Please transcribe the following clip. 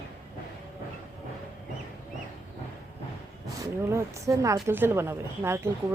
এগুলো হচ্ছে নারকেল তেল বানাবে, নারকেল।